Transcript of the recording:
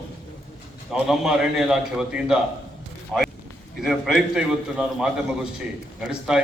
ನಾವು ನಮ್ಮ ಅರಣ್ಯ ಇಲಾಖೆ ವತಿಯಿಂದ ಇದರ ಪ್ರಯುಕ್ತ ಇವತ್ತು ನಾನು ಮಾಧ್ಯಮಗೋಷ್ಠಿ ನಡೆಸ್ತಾ.